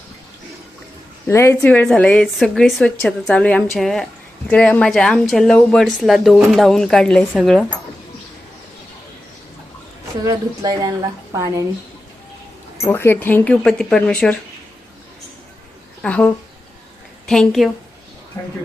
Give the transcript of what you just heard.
लयच वेळ झालाय. सगळी स्वच्छता चालू आहे आमच्या इकडे. आमच्या लव बर्ड्सला धुवून धावून काढलंय सगळं. सगळं धुतलंय त्यांना पाण्याने. Okay, thank you पती परमेश्वर. अहो, thank you. Thank you.